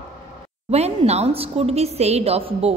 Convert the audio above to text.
When nouns could be said of both.